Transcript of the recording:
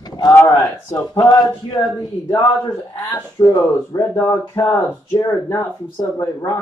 All right, so Pudge, you have the Dodgers, Astros, Red Dog Cubs, Jared Nutt from Subway.